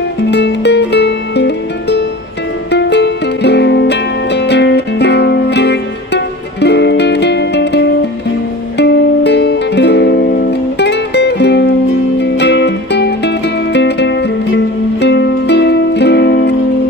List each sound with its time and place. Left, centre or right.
0.3 s music: left